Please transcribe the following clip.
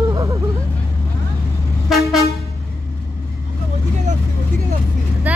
ওইদিকে যাচ্ছি, ওইদিকে যাচ্ছি।